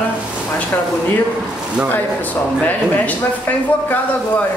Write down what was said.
Máscara bonita. Não, aí, pessoal, o mestre vai ficar invocado agora.